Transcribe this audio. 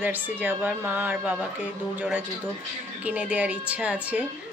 যাবার মা আর বাবাকে দু জোড়া জুতো কিনে দেওয়ার ইচ্ছা আছে।